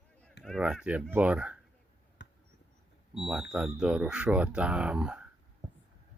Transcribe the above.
Ратібор. Матадору, що там?